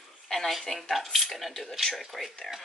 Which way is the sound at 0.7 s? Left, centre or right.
Centre.